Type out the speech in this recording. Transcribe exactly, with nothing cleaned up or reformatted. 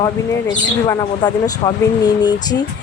সয়াবিনের রেসিপি বানাবো, তার জন্য সয়াবিন নিয়ে নিয়েছি।